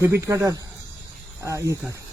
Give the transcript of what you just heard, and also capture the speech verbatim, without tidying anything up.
Debit card আর আহ, ইয়ে card.